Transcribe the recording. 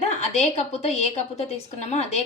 అదే కప్పుతో, ఏ కప్పుతో తీసుకున్నామో అదే.